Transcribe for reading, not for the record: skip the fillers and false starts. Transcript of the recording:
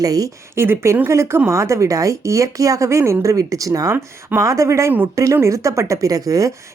இது பெண்களுக்கு மாதவிடாய் இயற்கையாகவே நின்று விட்டுச்சுன்னா, மாதவிடாய் முற்றிலும் நிறுத்தப்பட்ட பிறகு.